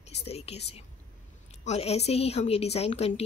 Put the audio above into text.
इस तरीके से। और ऐसे ही हम ये डिज़ाइन कंटिन्यू।